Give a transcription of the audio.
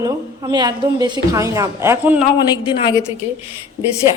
আমি একদম বেশি খাই না এখন, না অনেক দিন আগে থেকে বেশি।